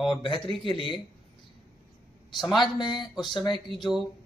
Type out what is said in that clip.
और बेहतरी के लिए समाज में उस समय की जो